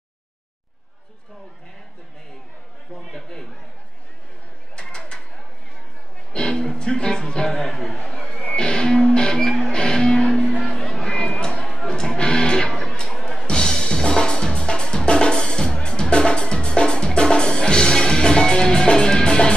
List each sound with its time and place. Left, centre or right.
3.1 s a sound: centre
4.7 s bird: left
6.3 s music: centre
7.6 s a sound: centre
8.3 s music: left
12.9 s chatter: left
13.5 s music: centre